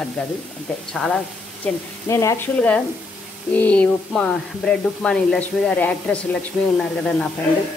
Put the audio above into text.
కాదు, అంతే చాలా చిన్న. నేను యాక్చువల్గా ఈ ఉప్మా, బ్రెడ్ ఉప్మాని లక్ష్మి గారు, యాక్ట్రెస్ లక్ష్మి ఉన్నారు కదా నా ఫ్రెండ్.